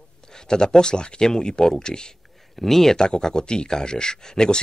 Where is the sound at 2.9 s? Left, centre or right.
Left.